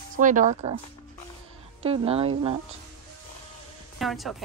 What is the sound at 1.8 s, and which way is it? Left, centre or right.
Speech, right.